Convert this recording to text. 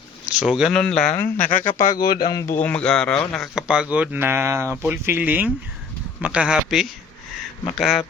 So, ganun lang. Nakakapagod ang buong mag-araw. Nakakapagod na fulfilling. Makahappy. Makahappy.